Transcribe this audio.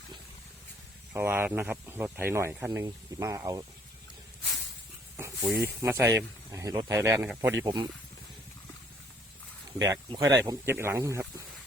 เพราะว่านะครับรถไถหน่อยขั้นหนึ่งที่มาเอา ปุ๋ยมาใส่ให้รถไถแลนนะครับ พอดีผม แบกไม่ค่อยได้ผมเจ็บหลังนะครับ